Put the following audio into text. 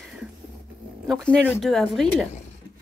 Donc né le 2 avril.